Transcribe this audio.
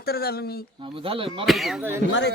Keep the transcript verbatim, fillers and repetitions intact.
तर झालं मी. हा, मग झालं, मरायचं. मरायचं.